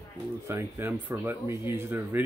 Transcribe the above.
I want to thank them for letting me use their video.